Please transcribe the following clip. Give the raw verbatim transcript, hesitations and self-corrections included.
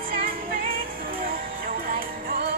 And break through. No light, no.